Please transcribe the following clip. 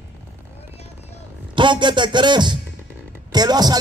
Tú que te crees que lo has